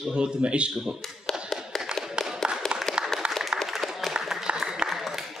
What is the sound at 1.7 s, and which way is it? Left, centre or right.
Tap, centre.